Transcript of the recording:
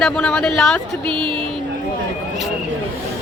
বৃন্দাবন আমাদের লাস্ট দিন।